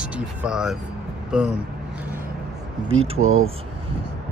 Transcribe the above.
65. Boom. V12.